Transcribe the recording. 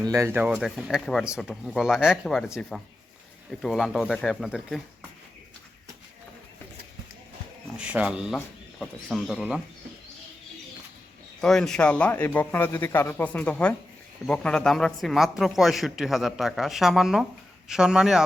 লেজটাও দেখেন একেবারে ছোট, গলা একেবারে চিপা। একটু ওলানটাও দেখাই আপনাদেরকে। মাশাআল্লাহ, কত সুন্দর ওলান। তো ইনশাআল্লাহ এই বকনাটা যদি কারোর পছন্দ হয়, এই বকনাটার দাম রাখছি মাত্র 65,000 টাকা। সামান্য সম্মানী।